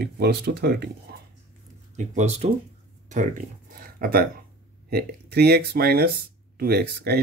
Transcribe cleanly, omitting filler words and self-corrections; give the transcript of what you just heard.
Equals to 30, equals to 30. आता हे 3x minus 2x काय?